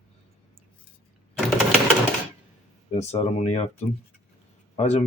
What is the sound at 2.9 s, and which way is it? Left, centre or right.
Speech, left.